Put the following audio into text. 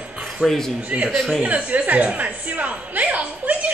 Crazy in their training. 决赛充满希望。没有，我已经。